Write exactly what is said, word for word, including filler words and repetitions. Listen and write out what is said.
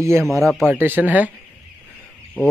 ये हमारा पार्टीशन है।